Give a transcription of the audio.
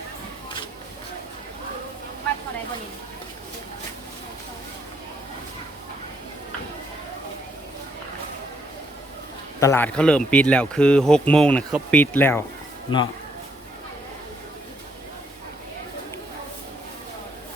มัดเท่าใดบ่นี่ ตลาดเขาเริ่มปิดแล้ว คือ 6 โมงนะเขาปิดแล้วเนาะ